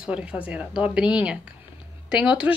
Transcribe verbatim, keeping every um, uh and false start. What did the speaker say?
Forem fazer a dobrinha, tem outro